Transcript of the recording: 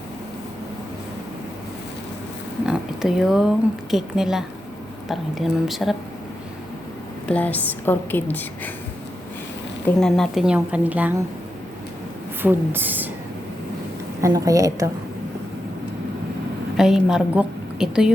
Ah, ito yung cake nila. Parang hindi naman masarap. Plus orchids. Tingnan natin yung kanilang foods. Ano kaya ito? Ay, margok. Ito yung